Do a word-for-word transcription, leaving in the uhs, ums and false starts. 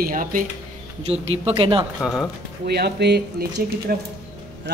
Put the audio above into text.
यहाँ पे जो दीपक है ना, हाँ हाँ, वो यहाँ पे नीचे की तरफ।